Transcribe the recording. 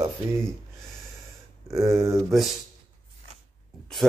صافي باش.